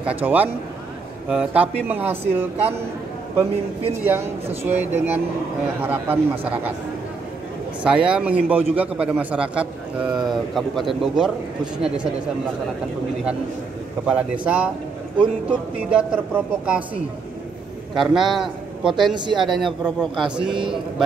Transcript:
Kekacauan, tapi menghasilkan pemimpin yang sesuai dengan harapan masyarakat. Saya menghimbau juga kepada masyarakat Kabupaten Bogor, khususnya desa-desa yang melaksanakan pemilihan kepala desa, untuk tidak terprovokasi, karena potensi adanya provokasi.